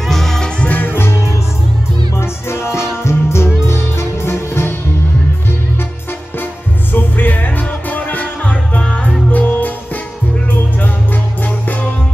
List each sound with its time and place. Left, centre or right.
0.1 s music: centre
0.6 s music: left
6.9 s music: left
9.3 s music: left
11.4 s music: left